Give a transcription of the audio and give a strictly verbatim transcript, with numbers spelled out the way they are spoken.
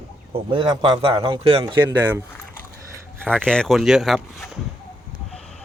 ผมไม่ได้ทำความสะอาดห้องเครื่องเช่นเดิม car care คนเยอะครับ